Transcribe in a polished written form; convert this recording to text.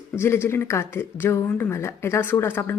ஜிலு ஜிலுன்னு காற்று, ஜோண்டு மழை, ஏதாவது சூடாக சாப்பிடணும்.